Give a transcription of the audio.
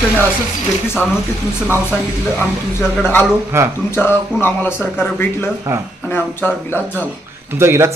त्याने असंच जगदीश हनवते तुमचं नाव सांगितलं, आम्ही तुमच्याकडे आलो, तुमच्याकडून आम्हाला सहकार्य भेटलं आणि आमचा विलास झाला. तुमचा इलाज.